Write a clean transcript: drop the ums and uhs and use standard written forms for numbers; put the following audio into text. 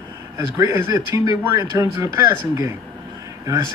As great as a team they were in terms of the passing game. And I